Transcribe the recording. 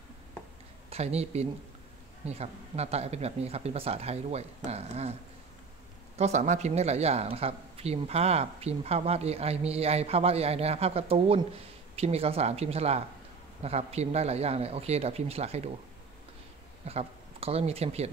Tiny Print นี่ครับ หน้าตาแอปเป็นแบบนี้ครับ เป็นภาษาไทยด้วย ก็สามารถพิมพ์ได้หลายอย่างนะครับ พิมพ์ภาพ พิมพ์ภาพวาด AI มี AI ภาพวาด AI ด้วยนะภาพการ์ตูน พิมพ์เอกสาร พิมพ์ฉลากนะครับ พิมพ์ได้หลายอย่างเลย โอเค เดี๋ยวพิมพ์ฉลากให้ดูนะครับเขาก็มี template.